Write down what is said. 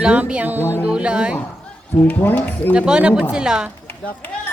Lami ang dula ay. 2 points. Labaw na po sila.